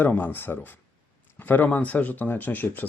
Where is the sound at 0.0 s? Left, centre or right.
Left.